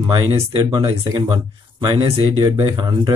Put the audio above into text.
Minus third bond, second bond, minus 8 divide by 100.